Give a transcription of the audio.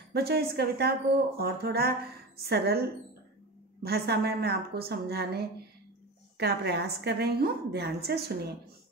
बच्चों, इस कविता को और थोड़ा सरल भाषा में मैं आपको समझाने का प्रयास कर रही हूँ, ध्यान से सुनिए।